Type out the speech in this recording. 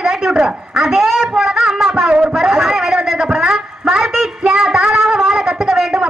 விரட்டி விட்டுரும். அதே போலதான் அம்மா அப்பா ஒரு பருவமான வயது வந்ததுக்கு அப்புறம் தான் வாழ்க்கை தானாக வாழ கத்துக்க வேண்டும்.